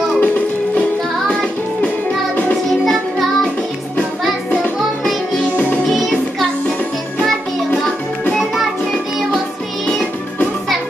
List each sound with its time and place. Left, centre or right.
0.2 s music: left
1.2 s music: centre
2.8 s music: centre
5.9 s music: centre